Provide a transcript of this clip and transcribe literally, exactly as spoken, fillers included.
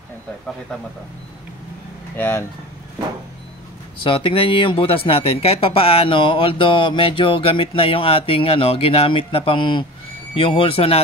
Ayan tayo, pakita mo to. Ayan. So, tingnan niyo yung butas natin. Kahit papaano, although medyo gamit na yung ating ano, ginamit na pang yung hole saw natin.